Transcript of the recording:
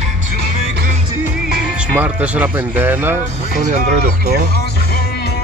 Smart 451, οθόνη Android 8.